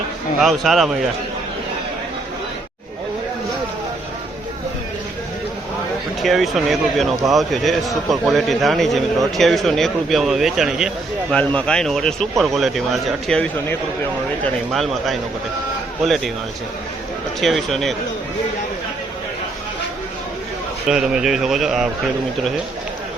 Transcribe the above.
ભાવ સારા મળ્યા. 2801 રૂપિયાનો ભાવ થયો છે. સુપર ક્વોલિટી ધાણી છે મિત્રો. 2801 રૂપિયામાં વેચાણી છે. માલમાં કાંઈ ન ઘટે, સુપર ક્વોલિટી માલ છે. 2801 રૂપિયામાં વેચાણી, માલમાં કાંઈ ન ઘટે, ક્વોલિટી માલ છે. 2801. તમે જોઈ શકો છો, આ ખેડૂત મિત્રો છે.